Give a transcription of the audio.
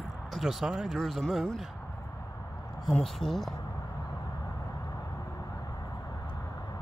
Other side, there is the moon, almost full.